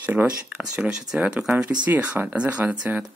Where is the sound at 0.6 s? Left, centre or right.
Centre.